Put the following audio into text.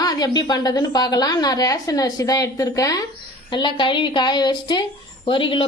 அது எப்படி பண்ணுறதுன்னு பார்க்கலாம். நான் ரேஷன் அரிசி தான் எடுத்திருக்கேன். நல்லா கழுவி காய வச்சுட்டு 1 கிலோ.